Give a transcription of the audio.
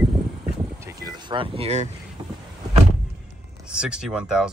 Take you to the front here. 61,000.